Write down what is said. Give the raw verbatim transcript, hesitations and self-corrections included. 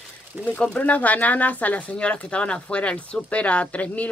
Me compré unas bananas a las señoras que estaban afuera del súper a tres mil.